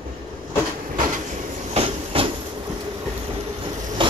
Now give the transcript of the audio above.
(no speech)